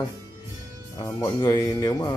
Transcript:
Mọi người nếu mà